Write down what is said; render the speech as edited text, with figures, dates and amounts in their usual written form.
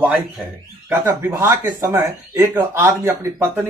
Wife है। कहता है विवाह के समय एक आदमी अपनी पत्नी।